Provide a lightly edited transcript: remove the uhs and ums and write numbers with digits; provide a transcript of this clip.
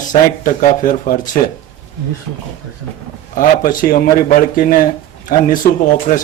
60% ફેરફાર છે. આ પછી અમારી બાળકીને આ નિઃશુલ્ક ઓપરેશન.